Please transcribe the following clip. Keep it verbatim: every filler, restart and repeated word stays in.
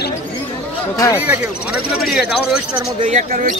কোথায়? ঠিক আছে, অনেকগুলো বেরিয়ে গেছে, তাও রয়েছে তার মধ্যে এই একটা রয়েছে।